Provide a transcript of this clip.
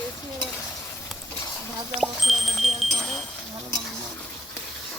এবার ভাজা মশলাটা দেওয়ার পরে ভালোভাবে।